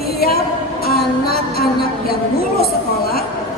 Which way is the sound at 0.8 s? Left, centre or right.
Left.